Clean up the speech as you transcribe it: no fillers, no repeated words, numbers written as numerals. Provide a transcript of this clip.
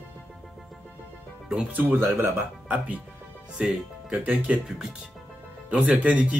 Donc, si vous arrivez là-bas, Happy, c'est quelqu'un qui est public. Donc, si quelqu'un dit qu'il